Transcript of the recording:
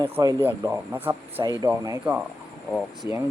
ไม่ค่อยเลือกดอกนะครับ ใส่ดอกไหนก็ออกเสียง